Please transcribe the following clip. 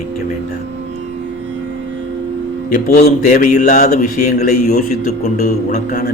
வேண்டாம். எப்போதும் தேவையில்லாத விஷயங்களை யோசித்து கொண்டு உனக்கான